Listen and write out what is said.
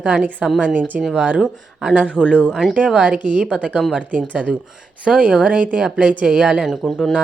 పథకానికి సంబంధించిన వారు అనర్హులు. అంటే వారికి ఈ పథకం వర్తించదు. సో ఎవరైతే అప్లై చేయాలి అనుకుంటున్నారో.